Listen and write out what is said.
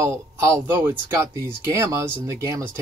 Although it's got these gammas, and the gammas